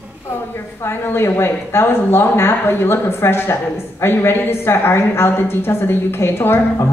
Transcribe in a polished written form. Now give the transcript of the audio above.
Oh, you're finally awake. That was a long nap, but you look refreshed at least. Are you ready to start ironing out the details of the UK tour? I'm